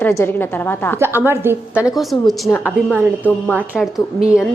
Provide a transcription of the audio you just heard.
జరిగిన తర్వాత ఇక అమర్దీప్ తన కోసం వచ్చిన అభిమానులతో మాట్లాడుతూ మీ